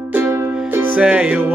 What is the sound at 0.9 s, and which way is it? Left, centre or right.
Music, right.